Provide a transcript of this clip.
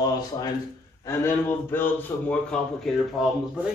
Law of sines, and then we'll build some more complicated problems. But